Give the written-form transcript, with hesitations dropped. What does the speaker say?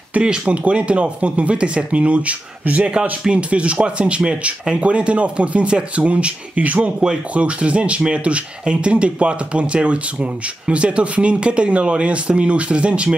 3.49.97 minutos, José Carlos Pinto fez os 400 metros em 49.27 segundos e João Coelho correu os 300 metros em 34.08 segundos. No setor feminino, Catarina Lourenço terminou os 300